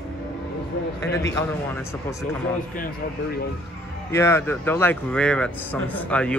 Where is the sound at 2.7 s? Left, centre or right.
Left.